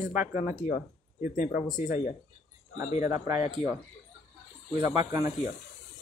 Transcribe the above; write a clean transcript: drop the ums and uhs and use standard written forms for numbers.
Bacana aqui, ó. Eu tenho pra vocês aí, ó. Na beira da praia aqui, ó. Coisa bacana aqui, ó.